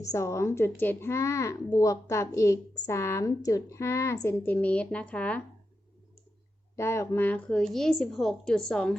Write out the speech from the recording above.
22.75 บวกกับอีก 3.5 เซนติเมตรนะคะ ได้ออกมาคือ 26.25